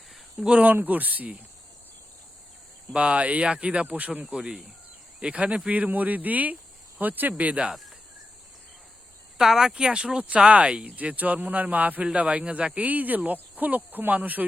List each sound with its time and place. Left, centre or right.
0.1 s a sound: centre
0.6 s speech: right
2.9 s speech: centre
7.7 s cricket: centre
9.4 s speech: centre; by 14.4 s right